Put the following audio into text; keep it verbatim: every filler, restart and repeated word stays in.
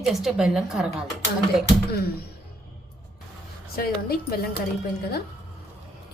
Just బెల్లం కరగాలి అంతే. So ఇదిగోండి, బెల్లం కరిగిపోయింది కదా.